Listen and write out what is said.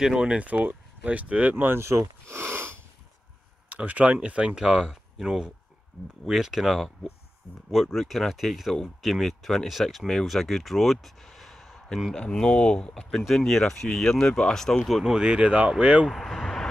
Going on and thought, let's do it, man. So I was trying to think, you know, what route can I take that will give me 26 miles of good road? And I've been down here a few years now, but I still don't know the area that well.